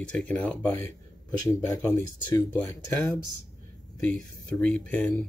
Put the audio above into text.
Taken out by pushing back on these two black tabs. The 3-pin